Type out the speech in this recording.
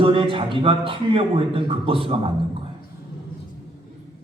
전에 자기가 타려고 했던 그 버스가 맞는 거예요.